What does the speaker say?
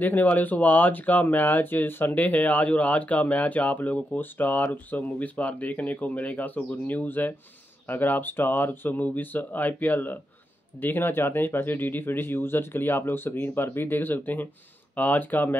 देखने वाले। सो आज का मैच संडे है आज, और आज का मैच आप लोगों को स्टार उत्सव मूवीज़ पर देखने को मिलेगा। So good news है, अगर आप स्टार उत्सव मूवीज़ IPL देखना चाहते हैं, specially DD free users के लिए, आप लोग स्क्रीन पर भी देख सकते हैं। आज का।